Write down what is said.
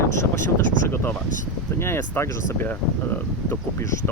Trzeba się też przygotować. To nie jest tak, że sobie dokupisz.